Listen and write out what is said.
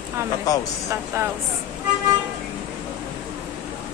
تاع طاوس. تاع طاوس.